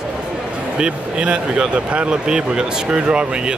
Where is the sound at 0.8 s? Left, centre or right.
Centre.